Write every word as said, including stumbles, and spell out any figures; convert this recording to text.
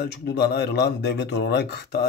Selçuklu'dan ayrılan devlet olarak